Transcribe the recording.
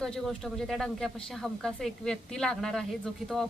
महत्वाची गोष्ट म्हणजे त्या डंक्यापाशी हमखास एक व्यक्ती लागणार आहे, जो की तो.